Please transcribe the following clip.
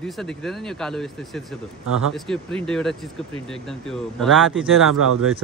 दिउँसो देखिँदैन नि यो कालो यस्तो सेतो सेतो। यसको प्रिन्ट एउटा चिजको प्रिन्ट एकदम त्यो राति चाहिँ राम्रो आउँदो रहेछ।